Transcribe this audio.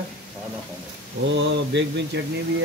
खाना खाना। ओ bake been चटनी भी है।